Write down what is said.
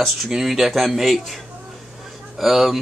Dragunity deck I make.